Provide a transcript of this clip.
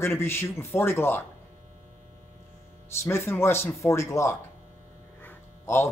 Going to be shooting 40 Glock. Smith & Wesson 40 Glock. All